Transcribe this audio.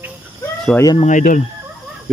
So ayan mga idol.